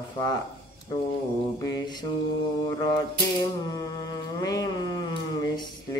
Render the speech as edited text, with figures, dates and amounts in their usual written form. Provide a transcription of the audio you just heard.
Fa'tu bisuratin min misli.